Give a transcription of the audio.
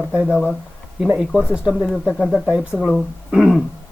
ಬರ್ತಾ ಇದ್ದಾವೆ. ಇನ್ನು ಇಕೋಸಿಸ್ಟಮ್ದಲ್ಲಿರ್ತಕ್ಕಂಥ ಟೈಪ್ಸ್ಗಳು.